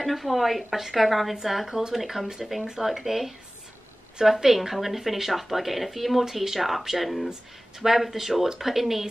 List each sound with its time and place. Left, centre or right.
0.0 s speech: centre
1.7 s speech: centre
2.0 s speech: centre